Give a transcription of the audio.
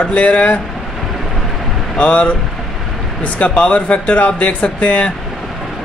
ले रहा है और इसका पावर फैक्टर आप देख सकते हैं।